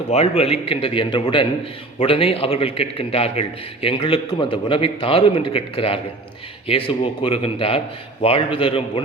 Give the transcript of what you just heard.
வாழ்வு அளிக்கின்றது என்றவுடன் உடனே அவர்கள் கேட்கின்றார்கள், எங்களுக்கும் அந்த உணவை தாரும் என்று கேட்கிறார்கள். இயேசுவோ கூறுகின்றார், வாழ்வு தரும்.